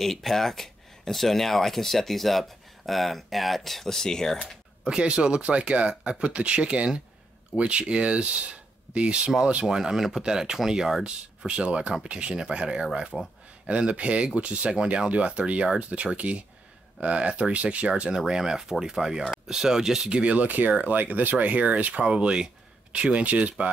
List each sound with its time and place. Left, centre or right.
0.0 s speech: centre
4.8 s speech: right
9.7 s speech: centre
11.1 s speech: right
13.1 s speech: centre
13.7 s speech: right
18.1 s speech: centre
20.1 s speech: right
20.3 s speech: right
22.0 s speech: right